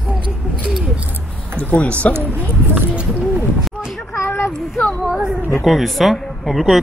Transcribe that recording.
물고기 있어? 먼저 갈래, 무서워. 물고기 있어? 어, 물고기.